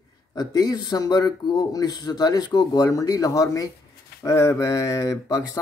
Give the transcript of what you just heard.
23 दिसंबर को 1947 को ग्वालमंडी लाहौर में पाकिस्तान।